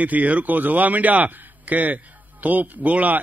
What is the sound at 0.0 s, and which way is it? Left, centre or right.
Speech, right.